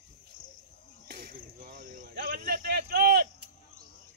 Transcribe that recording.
जा बल्ले तेज कर।